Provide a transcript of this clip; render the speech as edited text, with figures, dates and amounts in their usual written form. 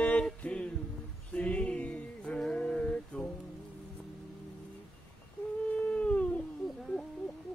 To see her go.